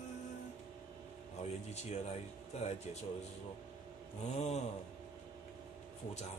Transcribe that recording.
然后原机企鹅来再来解说的是说，复杂。